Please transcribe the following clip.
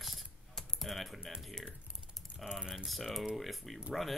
And then I put an end here. And so if we run it,